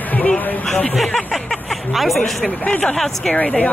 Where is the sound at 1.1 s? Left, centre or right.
Centre.